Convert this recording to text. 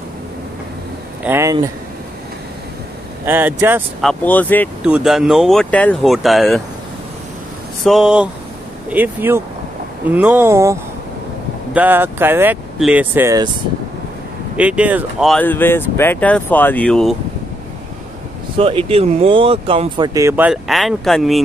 And just opposite to the Novotel Hotel. So if you know the correct places, it is always better for you. So it is more comfortable and convenient.